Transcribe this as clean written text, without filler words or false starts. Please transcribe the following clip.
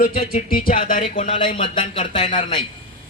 च्या चिठ्ठीच्या आधारे कोणालाही मतदान करता येणार नाही.